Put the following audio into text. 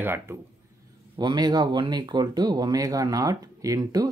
2. Omega 1 equal to omega naught into.